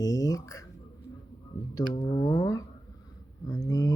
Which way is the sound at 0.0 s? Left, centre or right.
Centre.